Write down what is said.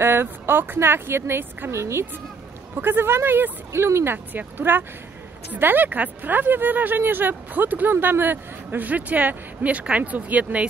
W oknach jednej z kamienic pokazywana jest iluminacja, która z daleka sprawia wrażenie, że podglądamy życie mieszkańców jednej